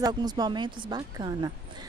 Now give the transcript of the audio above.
Alguns momentos bacana.